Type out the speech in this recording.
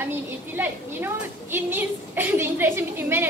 I mean, ikhtilat, it means the interaction between man.